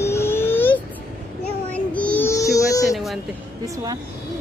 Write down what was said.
She wants anyone. This one.